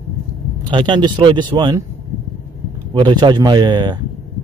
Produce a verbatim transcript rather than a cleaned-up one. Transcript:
I can destroy this one. Will recharge my uh,